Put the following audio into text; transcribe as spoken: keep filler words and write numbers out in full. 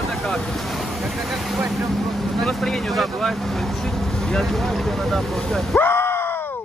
Как? По настроению, да, бывает, чуть-чуть я одеваюсь, иногда получается.